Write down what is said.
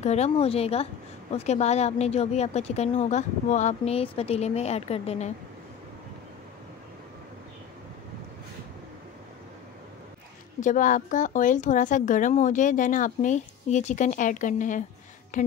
गर्म हो जाएगा उसके बाद आपने जो भी आपका चिकन होगा वो आपने इस पतीले में ऐड कर देना है। जब आपका ऑयल थोड़ा सा गर्म हो जाए then आपने ये चिकन ऐड करना है।